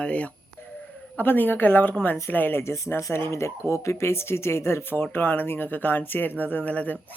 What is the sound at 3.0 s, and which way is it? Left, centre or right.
Speech, left.